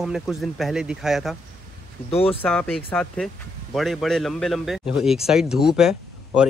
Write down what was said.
हमने कुछ दिन पहले दिखाया था, दो सांप एक साथ थे, बड़े बड़े लंबे लंबे। देखो एक साइड धूप है और